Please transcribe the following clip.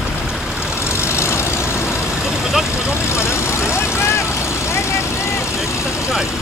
Noch nicht mal, ne? Okay, ich sag Bescheid.